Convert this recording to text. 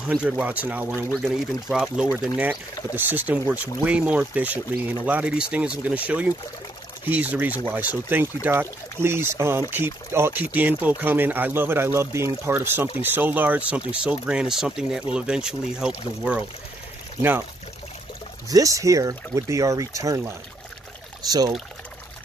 100 watts an hour, and we're going to even drop lower than that, but the system works way more efficiently, and a lot of these things I'm going to show you, he's the reason why. So thank you, Doc. Please keep the info coming. I love it. I love being part of something so large, something so grand, and something that will eventually help the world. Now, this here would be our return line. So